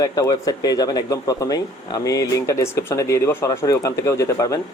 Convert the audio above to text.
একটা ওয়েবসাইট পেয়ে যাবেন একদম প্রথমেই। আমি লিঙ্কটা ডেসক্রিপশনে দিয়ে দিব, সরাসরি ওখান থেকেও যেতে পারবেন।